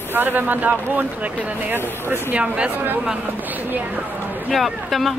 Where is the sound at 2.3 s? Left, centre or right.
Right.